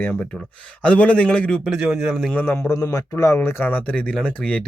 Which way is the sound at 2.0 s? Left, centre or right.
Centre.